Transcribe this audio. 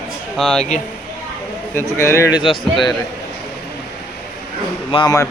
हा घे. त्यांचं काय रेडीच असतं तयार आहे. मामा.